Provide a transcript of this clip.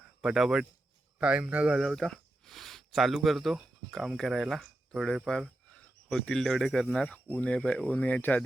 पटापट टाईम न घालवता चालू करतो काम करायला. थोडेफार होतील तेवढे करणार ऊन यायच्या आधी.